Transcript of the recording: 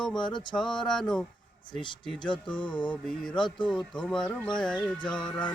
তোমার ছড়ানো, সৃষ্টি যত বিরত তোমার মায়ায় জড়ানো।